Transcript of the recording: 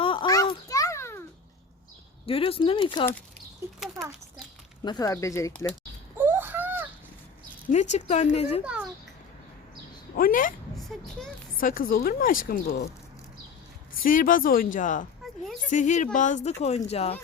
Aa. Görüyorsun değil mi İlkan? İlk defa açtım. Ne kadar becerikli. Oha! Ne çıktı anneciğim? Bak. O ne? Sakız. Sakız olur mu aşkım bu? Sihirbaz oyuncağı. Sihirbazlık oyuncağı.